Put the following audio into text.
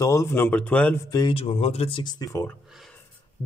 Solve number 12, page 164.